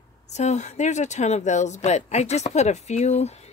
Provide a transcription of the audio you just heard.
So there's a ton of those, but I just put a few.